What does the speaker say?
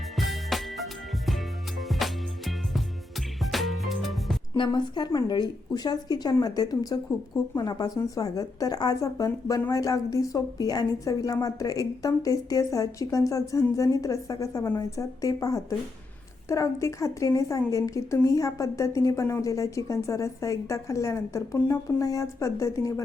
नमस्कार मंडळी, उषाज किचनमध्ये तुमचं खूप खूप मनापासून स्वागत. तर आज आपण बनवायला अगदी सोपी आणि चवीला मात्र एकदम टेस्टी असा चिकनचा झणझणीत रस्सा कसा बनवायचा ते पाहतोय. तर अगदी खात्रीने सांगेन की तुम्ही ह्या पद्धतीने बनवलेला चिकनचा रस्सा एकदा खाल्ल्यानंतर पुन्हा पुन्हा याच पद्धतीने.